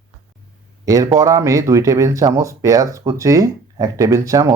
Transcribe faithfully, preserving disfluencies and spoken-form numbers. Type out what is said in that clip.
এরপর আমি দুই টেবিল চামচ পেঁয়াজ কুচি, এক টেবিল চামচ।